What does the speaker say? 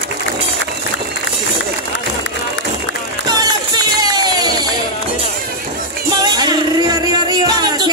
Arriba, arriba, arriba.